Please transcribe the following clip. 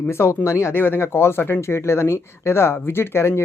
Miss అవుతుందని, అదేవిధంగా calls attend చేయట్లేదని, లేదా విజిట్కి అరేంజ్.